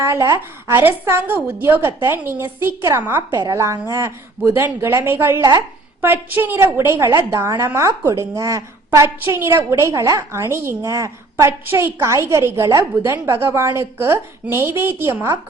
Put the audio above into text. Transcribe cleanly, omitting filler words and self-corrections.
அரசாங்க உத்தியோகத்தை நீங்க சீக்கிரமா பெறலாங்க. புதன்கிழமைகள்ல பச்சை நிற உடைகளை தானமா கொடுங்க. பச்சை நிற உடைகளை அணியுங்க. பச்சை காய்கறிகளை புதன் பகவானுக்கு நெய்வேத்தியமா.